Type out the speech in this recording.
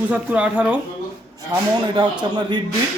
7518 সামন, এটা হচ্ছে আপনার রিড বিট।